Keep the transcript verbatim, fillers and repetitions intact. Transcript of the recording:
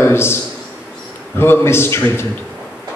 Those who are mistreated.